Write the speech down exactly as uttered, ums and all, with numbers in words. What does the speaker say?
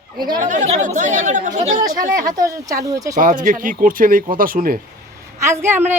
সতেরো সালে হয়তো চালু হয়েছে। তা আজকে কি করছেন এই কথা শুনে? আজকে আমরা।